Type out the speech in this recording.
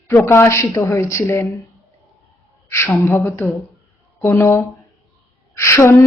প্রকাশিত হয়েছিলেন। সম্ভবত কোনো।